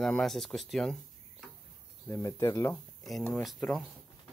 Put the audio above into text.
Nada más es cuestión de meterlo en nuestro.